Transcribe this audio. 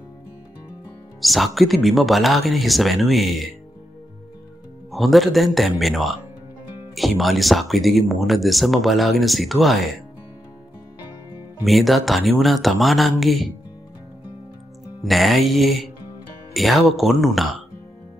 සක්විති බිම බලාගෙන හිස වැනුවේය. හොඳට දැන් තැම්බෙනවා. හිමාලි සක්විතිගේ මුහුණ දෙසම බලාගෙන සිතුවාය. මේදා තනි වුණා තමා නංගි. නෑ අයියේ, එයාව කොන් වුණා.